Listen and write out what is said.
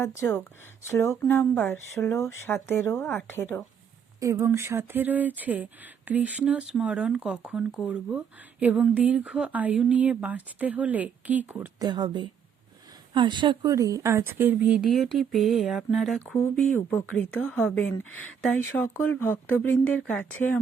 যোগ শ্লোক নাম্বার 16, 17, 18 এবং সাথে রয়েছে কৃষ্ণ স্মরণ কখন করব এবং দীর্ঘ আয়ু নিয়ে বাঁচতে হলে কি করতে হবে। আশা করি আজকের ভিডিওটি পেয়ে আপনারা খুবই উপকৃত হবেন। তাই সকল ভক্তবৃন্দের কাছে।